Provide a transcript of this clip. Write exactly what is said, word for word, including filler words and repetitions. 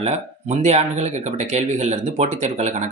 முந்தைய ஆண்டுகளில் கேட்கப்பட்ட கேள்விகள்லேருந்து போட்டித் தேர்வுகளுக்கான.